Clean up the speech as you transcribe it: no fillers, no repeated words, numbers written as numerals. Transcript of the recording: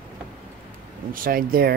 Inside there.